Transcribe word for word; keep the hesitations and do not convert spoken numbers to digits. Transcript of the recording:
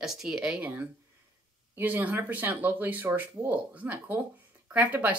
S T A N, using one hundred percent locally sourced wool. Isn't that cool? Crafted by